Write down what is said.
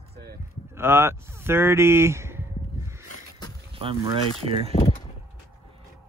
30, if I'm right here.